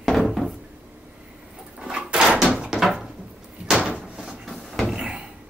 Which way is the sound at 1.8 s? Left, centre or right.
Centre.